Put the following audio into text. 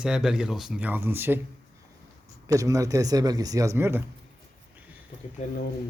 Belgeli olsun diye aldığınız şey. Gerçi bunları TS belgesi yazmıyor da. Paketlerine vurun.